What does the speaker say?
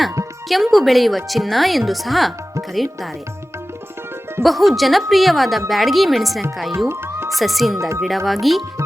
ಕೆಂಪು ಬೆಳೆಯುವ ಚಿನ್ನ ಎಂದು ಸಹ ಕರೆಯುತ್ತಾರೆ. ಬಹು ಜನಪ್ರಿಯವಾದ ಬ್ಯಾಡಗಿ ಮೆಣಸಿನಕಾಯಿಯು ಸಸಿಯಿಂದ ಗಿಡವಾಗಿ.